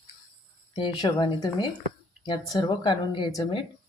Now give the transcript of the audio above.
त्या हिशोबाने तुम्ही यात सर्व काढून घ्यायचं मीठ.